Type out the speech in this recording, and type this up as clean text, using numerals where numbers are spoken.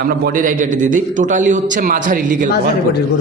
আমরা বডির আইডিয়াটা দিয়ে দিই। টোটালি হচ্ছে মাঝারি লিগেল। মাঝারি বডির গরু।